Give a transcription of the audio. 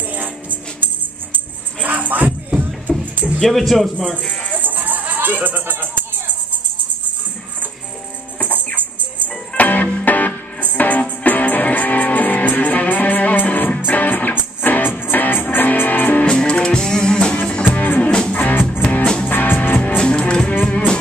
Give it to us, Mark.